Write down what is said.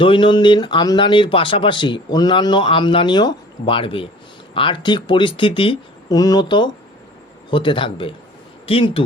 দৈনন্দিন আমদানির পাশাপাশি অন্যান্য আমদানিও বাড়বে। আর্থিক পরিস্থিতি উন্নত হতে থাকবে। কিন্তু।